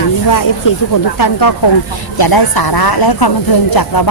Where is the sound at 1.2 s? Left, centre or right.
Left.